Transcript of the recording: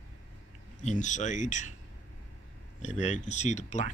Inside, there we are, you can see the black.